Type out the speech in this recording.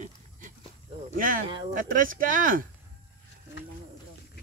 Nga, atras ka.